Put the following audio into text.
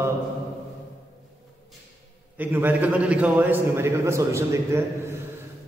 एक न्यूमेरिकल मैंने लिखा हुआ है, इस न्यूमेरिकल का सॉल्यूशन देखते हैं।